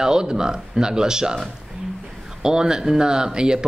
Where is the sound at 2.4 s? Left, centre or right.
Centre.